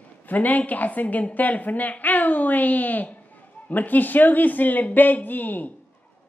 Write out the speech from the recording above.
Fanaanka Xasan Gantaal fanaan caan weeye. Markii showgiisa la baajiyey.